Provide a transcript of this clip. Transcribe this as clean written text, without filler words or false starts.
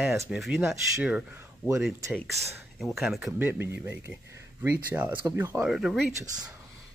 Ask me if you're not sure what it takes and what kind of commitment you're making. Reach out. It's going to be harder to reach us.